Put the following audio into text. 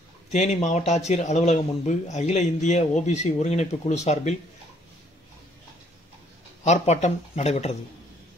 தேனி மாவட்ட ஆட்சியர் அலுவலகம் முன்பு அகில இந்திய ஓபிசி ஒருங்கிணைப்பு குழு சார்பில் ஆர்ப்பாட்டம் நடைபெற்றது.